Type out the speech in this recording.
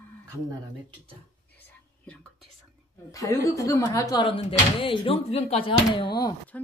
각 나라 맥주잔. 세상에 이런 것도 있었네. 다육이 구경만 할 줄 알았는데 이런 구경까지 하네요.